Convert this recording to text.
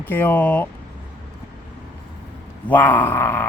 볼게요. 와.